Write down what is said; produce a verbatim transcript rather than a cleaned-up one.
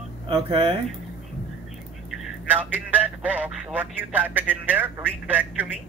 Okay. Now in that box, what you type it in there, read back to me.